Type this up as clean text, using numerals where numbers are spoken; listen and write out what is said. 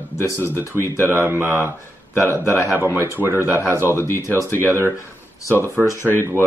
This is the tweet that I have on my Twitter that has all the details together. So the first trade